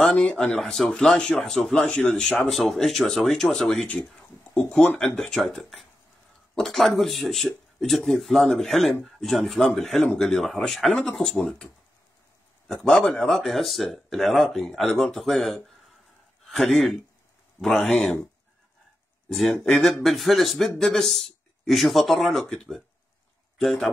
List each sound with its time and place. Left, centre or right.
0.0 s speech: centre
4.9 s speech: centre
12.8 s speech: centre
19.2 s speech: centre